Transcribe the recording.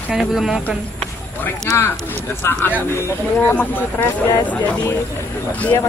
Kayaknya belum makan. Dia masih stres guys, jadi dia